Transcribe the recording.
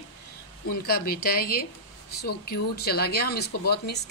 उनका बेटा है ये, सो क्यूट चला गया, हम इसको बहुत मिस।